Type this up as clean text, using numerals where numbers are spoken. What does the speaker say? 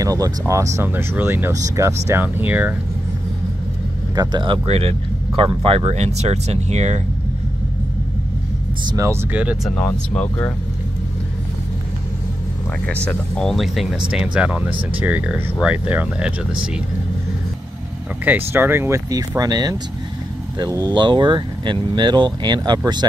Panel looks awesome. There's really no scuffs down here. Got the upgraded carbon fiber inserts in here. It smells good. It's a non-smoker. Like I said, the only thing that stands out on this interior is right there on the edge of the seat. Okay, starting with the front end, the lower and middle and upper section.